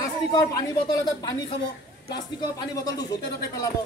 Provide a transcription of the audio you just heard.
প্লাষ্টিকৰ পানী বটল এটাত পানী খাব, প্লাষ্টিকৰ পানী বটলটো য'তে ত'তে পেলাব।